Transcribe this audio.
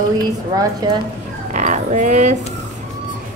Sriracha, Atlas.